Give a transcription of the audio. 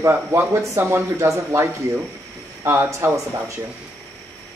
But what would someone who doesn't like you tell us about you?